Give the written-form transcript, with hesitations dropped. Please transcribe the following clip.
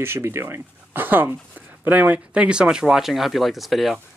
You should be doing. But anyway, thank you so much for watching. I hope you liked this video.